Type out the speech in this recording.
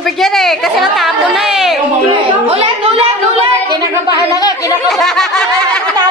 Bigyan eh, kasi natapon na eh. Ulit, ulit, ulit! Kinakabahan na nga, kinakabahan.